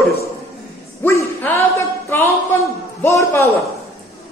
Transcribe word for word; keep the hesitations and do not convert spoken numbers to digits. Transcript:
We have the common word power.